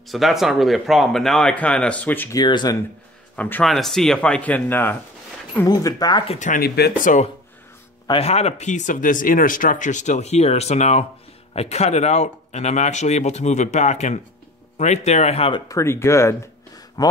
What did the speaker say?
So that's not really a problem, but now I kind of switch gears and I'm trying to see if I can move it back a tiny bit. So I had a piece of this inner structure still here, so now I cut it out and I'm actually able to move it back, and right there I have it pretty good. I'm